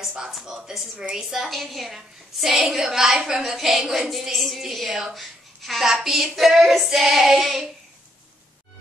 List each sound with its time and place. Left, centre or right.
0.2 s speech: centre
0.9 s a woman's voice: right
1.5 s a woman's voice: centre